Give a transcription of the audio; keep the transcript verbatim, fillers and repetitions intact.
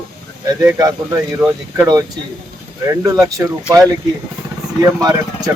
అదే కాకుండా ఈరోజు ఇక్కడ వచ్చి రెండు లక్షల రూపాయలకి సీఎంఆర్ఎఫ్.